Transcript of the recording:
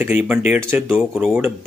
तकरीबन 1.5 से 2 करोड़।